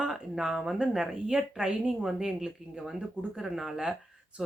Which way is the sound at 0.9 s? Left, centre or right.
Centre.